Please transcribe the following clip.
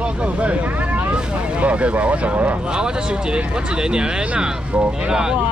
好，过来，我送好啦。啊，我这收一个，我一个尔咧，那。无啦。